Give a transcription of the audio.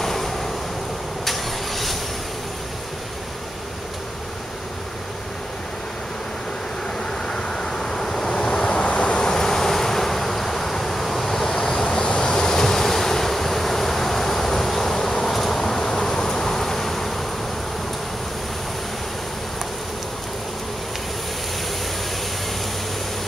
(no speech)